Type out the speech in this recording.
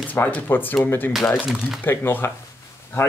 Zweite Portion mit dem gleichen Heatpack noch heiß.